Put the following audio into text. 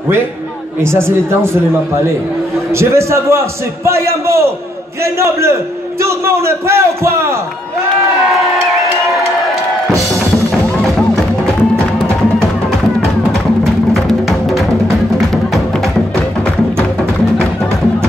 Oui, et ça c'est les danses de Mapalé. Je veux savoir, c'est Payambo, Grenoble, tout le monde est prêt ou quoi?